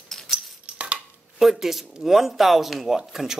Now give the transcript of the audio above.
With this 1000 watt control.